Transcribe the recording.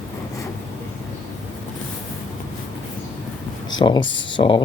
2 2